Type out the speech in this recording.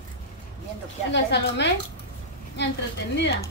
Viendo qué La Salomé, entretenida.